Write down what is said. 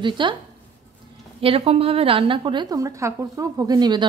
এরকমভাবে রান্না করে তোমরা ঠাকুরকেও ভোগে নিবেদন।